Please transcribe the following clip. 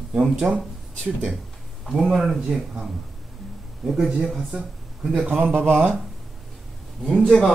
0.7대. 뭔 말하는지 이해 가? 여기까지 이해 갔어? 근데 가만 봐봐. 문제가.